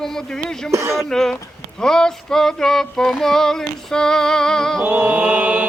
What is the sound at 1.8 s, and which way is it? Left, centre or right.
Female singing, centre.